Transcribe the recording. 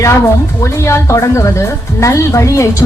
விழாவும் ஒலியால் தொடங்குவது நல் வழியை.